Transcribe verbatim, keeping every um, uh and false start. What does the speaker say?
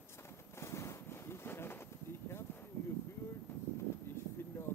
Ich habe ich hab im Gefühl, ich finde auch.